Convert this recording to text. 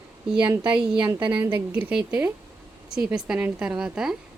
ఎంత నేను దగ్గరికి అయితే చూపిస్తానండి తర్వాత.